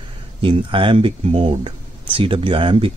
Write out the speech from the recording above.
In iambic mode, CW iambic